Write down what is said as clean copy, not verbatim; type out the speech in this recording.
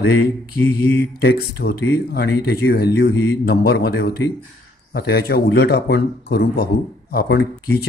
की ही टेक्स्ट होती आणि त्याची व्हॅल्यू ही नंबरमध्ये होती. आता याच्या उलट आपण करून पाहू. आपण कीच्या